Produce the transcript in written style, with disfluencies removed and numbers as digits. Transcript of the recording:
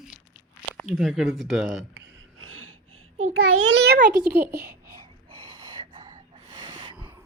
நான் கடிச்சிட்டா? என் கையிலேயே மாட்டிக்குது.